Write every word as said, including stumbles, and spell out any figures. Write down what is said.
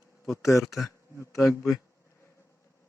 Потерта. Так би.